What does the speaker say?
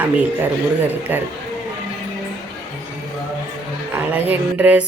சாமி இருக்கார், முருகர் இருக்கார். அழகென்ற.